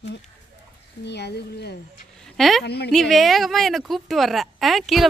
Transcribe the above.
நீ அதுக்குள்ள நீ வேகமா என்னை கூப்பிட்டு வர்ற. கீழே.